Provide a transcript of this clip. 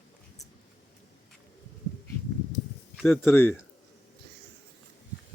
Т3.